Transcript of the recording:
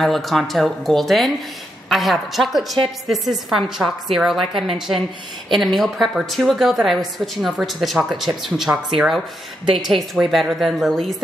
Lakanto Golden. I have chocolate chips. This is from Chalk Zero. Like I mentioned in a meal prep or two ago that I was switching over to the chocolate chips from Chalk Zero. They taste way better than Lily's.